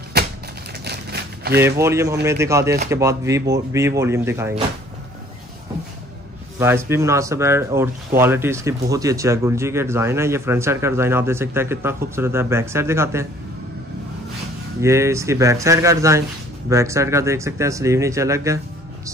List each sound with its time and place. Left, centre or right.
0.2 s typewriter: right
0.8 s a sound: right
1.6 s speech: centre
6.6 s speech: centre
14.8 s speech: centre